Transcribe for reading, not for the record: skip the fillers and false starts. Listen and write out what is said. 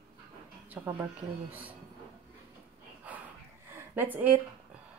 Tsaka barquillos. Let's eat!